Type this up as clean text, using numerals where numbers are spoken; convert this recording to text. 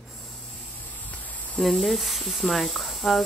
And then this is my closet.